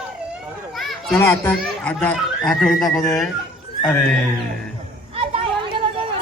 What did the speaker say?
चला, आता आता हा खेळून दाखवतोय. अरे.